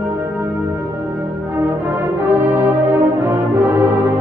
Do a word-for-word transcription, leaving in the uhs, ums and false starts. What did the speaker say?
(no speech)